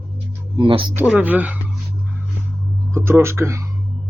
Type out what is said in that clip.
У нас теж вже потрошки.